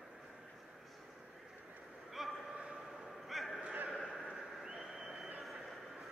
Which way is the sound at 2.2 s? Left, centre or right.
Centre.